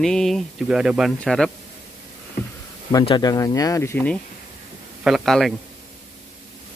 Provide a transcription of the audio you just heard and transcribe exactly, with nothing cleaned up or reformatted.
Ini juga ada ban serep, ban cadangannya di sini, velg kaleng.